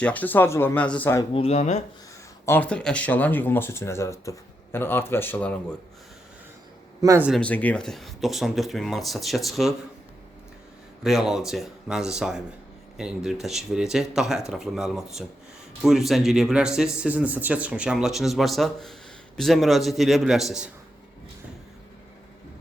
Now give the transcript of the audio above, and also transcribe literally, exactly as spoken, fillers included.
Yaxşıdır. Sadəcə olaraq mənzil sahibi buradanı artıq əşyaların yığılması üçün nəzərdə tutub. Yəni artıq əşyalarını qoyub. Mənzilimizin qiyməti doxsan dörd min manat satışa çıxıb. Real alıcıya mənzil sahibi endirim təklif edəcək. Daha ətraflı məlumat üçün buyurub zəng eləyə bilərsiniz. Sizin də satışa çıxmış əmlakınız varsa bizə müraciət eləyə bilərsiniz.